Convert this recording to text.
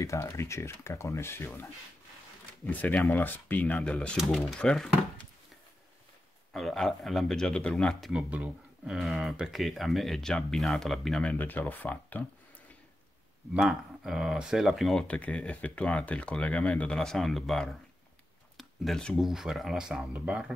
Ricerca connessione. Inseriamo la spina del subwoofer. Allora, ha lampeggiato per un attimo blu, perché a me è già abbinato, l'abbinamento già l'ho fatto, ma se è la prima volta che effettuate il collegamento della soundbar, del subwoofer alla soundbar,